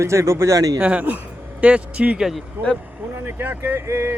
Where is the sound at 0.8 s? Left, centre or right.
Right.